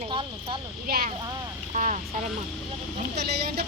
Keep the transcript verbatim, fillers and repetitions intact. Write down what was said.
ఇదా? సరేమ్మా. అంత లేదంటే.